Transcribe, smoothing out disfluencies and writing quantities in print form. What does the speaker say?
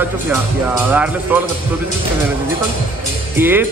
Y a darles todas las aptitudes físicas que se necesitan. Y